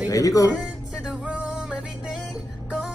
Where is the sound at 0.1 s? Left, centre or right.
Left.